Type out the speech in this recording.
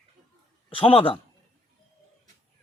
সমাধান।